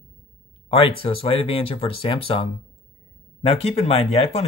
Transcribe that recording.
Alright, so slight advantage for the Samsung. Now keep in mind, the iPhone